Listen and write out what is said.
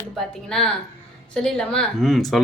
பார்த்தீங்கன்னா சொல்லிடலாமா? ம்.